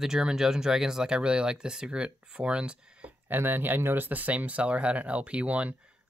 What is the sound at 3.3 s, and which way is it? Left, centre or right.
Speech, right.